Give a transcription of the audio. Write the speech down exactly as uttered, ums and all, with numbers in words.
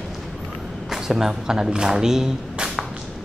Saya melakukan adu nyali.